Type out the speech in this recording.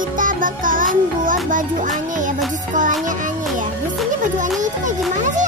Kita bakalan buat baju Anya ya, baju sekolahnya Anya ya. Biasanya baju Anya itu kayak gimana sih?